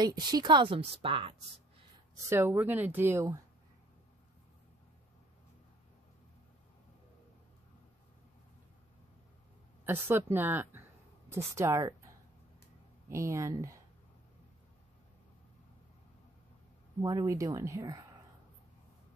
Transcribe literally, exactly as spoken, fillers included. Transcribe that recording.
She calls them spots. So we're gonna do a slip knot to start. And what are we doing here?